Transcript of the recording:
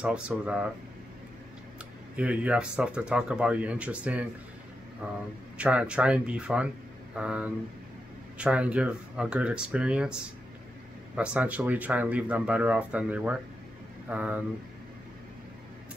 So that you have stuff to talk about, you're interesting. Try and be fun and try and give a good experience. Essentially, try and leave them better off than they were. And